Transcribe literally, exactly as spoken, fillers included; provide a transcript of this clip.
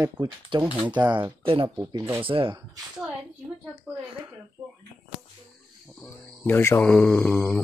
Bù chống hàng cha tên là bù pin đồ xe. Nhớ rằng.